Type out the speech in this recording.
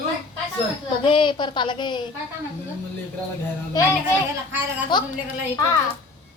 काय काम आहे तुझं? तो गे परत आला गे. काय काम आहे तुझं? लेकराला घ्यायला आलो. ए, लेकराला खायला घालतो, लेकराला हे हा. करतो.